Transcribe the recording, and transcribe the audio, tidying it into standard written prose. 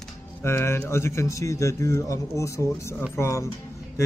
And as you can see, they do all sorts from.